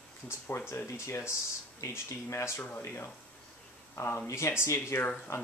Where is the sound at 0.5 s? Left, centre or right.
Left.